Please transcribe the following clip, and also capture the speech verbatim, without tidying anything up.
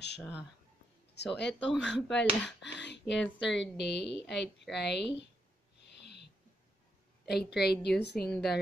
Siya. So, eto nga pala, yesterday, I try, I tried using the